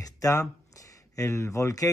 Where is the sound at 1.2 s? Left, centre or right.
Left.